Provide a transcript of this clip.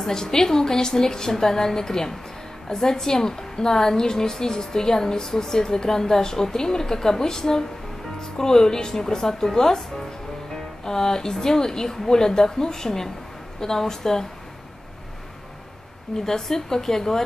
Значит, при этом он, конечно, легче, чем тональный крем. Затем на нижнюю слизистую я нанесу светлый карандаш от Rimmel, как обычно, скрою лишнюю красоту глаз и сделаю их более отдохнувшими, потому что недосып, как я говорила,